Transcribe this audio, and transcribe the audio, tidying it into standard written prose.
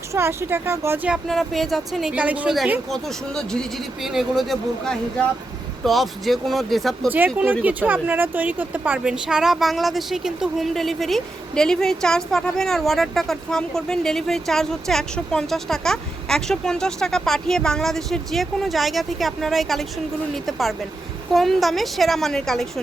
180 টাকা গজে আপনারা পেয়ে যাচ্ছেন এই কালেকশনটি। দেখেন কত সুন্দর ঝিরিঝিরি পেন, এগুলো দিয়ে বোরকা, হিজাব, টপস, যে কোনো ড্রেসআপ যে কোনো কিছু আপনারা তৈরি করতে পারবেন। সারা বাংলাদেশে কিন্তু home delivery, delivery charge পাঠাবেন আর অর্ডারটা কনফার্ম করবেন। ডেলিভারি চার্জ হচ্ছে 150 টাকা। 150 টাকা পাঠিয়ে বাংলাদেশের যে কোনো জায়গা থেকে আপনারা এই কালেকশনগুলো নিতে পারবেন। কম দামে সেরা মানের কালেকশন।